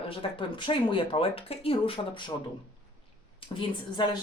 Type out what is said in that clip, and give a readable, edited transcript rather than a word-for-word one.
Że tak powiem, przejmuje pałeczkę i rusza do przodu. Więc w zależności